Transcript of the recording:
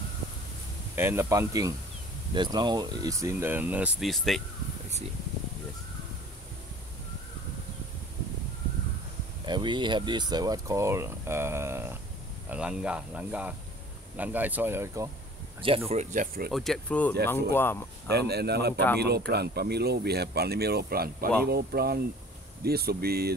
And the pumpkin. There's now it's in the nursery state. I see. Yes. And we have this what called langa. Langa is what you call? Jackfruit, jackfruit. Oh, jackfruit, mangga. Then another pamelo plant. Pamelo, we have pamelo plant. Pamelo plant, this will be